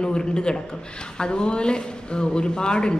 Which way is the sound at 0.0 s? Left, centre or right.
Left.